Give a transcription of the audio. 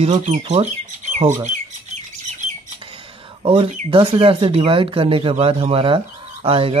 024 होगा। और 10,000 से डिवाइड करने के बाद हमारा आएगा।